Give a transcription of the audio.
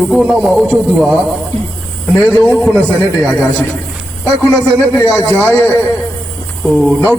ကိုယ့်နောက်မှာအုပ်ချုပ်သူဟာအနည်းဆုံး80နဲ့100ကြားရှိအဲ80နဲ့100ကြားရဲ့ဟိုနောက်။